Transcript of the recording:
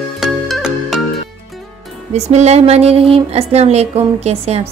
बिस्मिल्लाहिर्रहमानिर्रहीम। अस्सलाम वालेकुम, कैसे हैं आप?